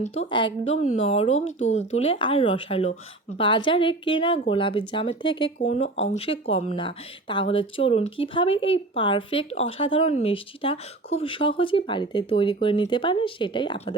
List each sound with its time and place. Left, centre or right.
0.0 s speech: left